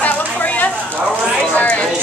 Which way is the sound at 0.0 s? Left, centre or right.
Left.